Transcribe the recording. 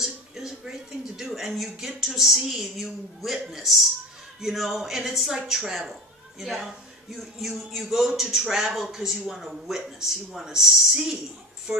It was a great thing to do, and you get to see, you witness, you know, and it's like travel, you know. You go to travel because you want to witness, you want to see for